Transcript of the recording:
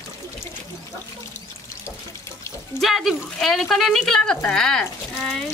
जा दी कने निक लागता।